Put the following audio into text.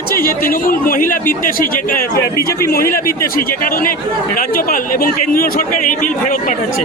যে তৃণমূল মহিলা বিদ্বেষী, যে বিজেপি মহিলা বিদ্বেষী, যে কারণে রাজ্যপাল এবং কেন্দ্রীয় সরকার এই বিল ফেরত পাঠাচ্ছে।